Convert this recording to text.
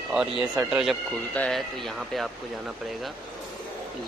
और ये शटर जब खुलता है तो यहाँ पे आपको जाना पड़ेगा।